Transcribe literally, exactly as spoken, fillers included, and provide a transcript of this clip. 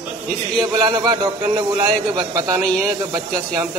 इसलिए बुलाना पड़ा, डॉक्टर ने बोला है कि बस पता नहीं है कि बच्चा शाम तक।